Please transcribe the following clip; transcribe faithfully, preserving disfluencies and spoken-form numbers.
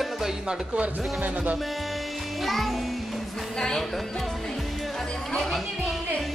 എന്നതാ ഈ നടുക്ക് വരച്ചിരിക്കണ എന്നതാ?